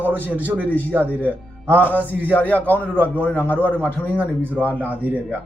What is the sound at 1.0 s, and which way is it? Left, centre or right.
Speech, left.